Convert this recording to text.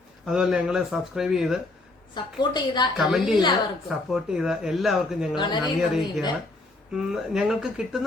അതുപോലെ ഞങ്ങളെ സബ്സ്ക്രൈബ് ചെയ്ത് സപ്പോർട്ട് ചെയ്ത കമന്റ് ചെയ്ത് സപ്പോർട്ട് ചെയ്ത എല്ലാവർക്കും ഞങ്ങൾ നന്ദി അറിയിക്കുകയാണ്. ഞങ്ങൾക്ക് കിട്ടുന്ന